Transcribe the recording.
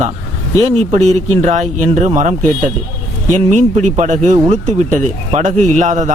ஏன் இப்படி இருக்கின்றாய் என்று மரம் கேட்டது. என் மீன்பிடி படகு உளுத்து விட்டது. படகு இல்லாததால்.